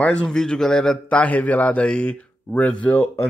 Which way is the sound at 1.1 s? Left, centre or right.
Left.